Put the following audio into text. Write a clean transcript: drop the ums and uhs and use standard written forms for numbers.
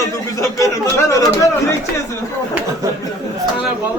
9'a ver ona. Dilekçe yazıyor. Sana.